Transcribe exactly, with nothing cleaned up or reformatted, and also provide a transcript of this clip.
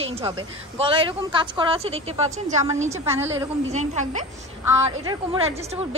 Change হবে। গলায় এরকম কাজ করা আছে দেখতে পাচ্ছেন, জামার নিচে প্যানেলে এরকম ডিজাইন থাকবে। আর এটার কোমর অ্যাডজাস্টেবল।